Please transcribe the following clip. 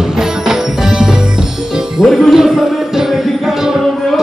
Orgullosamente mexicano, donde va.